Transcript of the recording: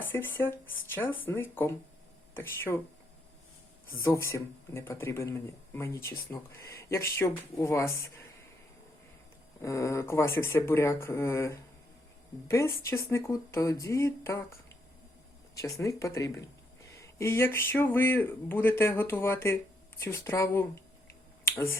Квасився з часником. Так що зовсім не потрібен мені чеснок. Якщо б у вас квасився буряк без чеснику, тоді так, чесник потрібен. І якщо ви будете готувати цю страву з